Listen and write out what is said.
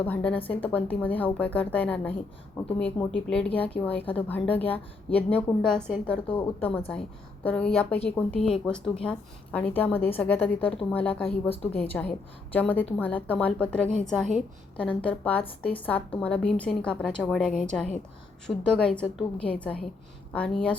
भांडं नसेल तर पंतीमध्ये हा उपाय करता येणार नाही. मग तुम्ही एक मोठी प्लेट घ्या किंवा एखादं भांडं घ्या, यज्ञकुंड असेल तर तो उत्तमच आहे. तर यापैकी कोणतीही एक वस्तू घ्या आणि त्यामध्ये सगळ्यात आधी तर तुम्हाला काही वस्तू घ्यायच्या आहेत, ज्यामध्ये तुम्हाला तमालपत्र घ्यायचं आहे, त्यानंतर 5 ते 7 तुम्हाला भीमसेनी कापराच्या वड्या घ्यायच्या आहेत, शुद्ध गाईचं तूप घ्यायचं आहे आणि या.